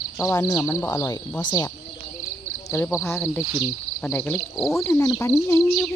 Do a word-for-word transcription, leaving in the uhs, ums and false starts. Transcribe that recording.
เพราะว่าเนื้อมันบ่อร่อยบ่แซ่บ ก็เลยบ่พากันได้กินปานใดก็เลยโอ้ยนั่นๆปลานี้ใหญ่มีอยู่